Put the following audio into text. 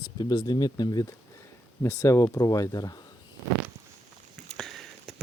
Безлімітним від місцевого провайдера.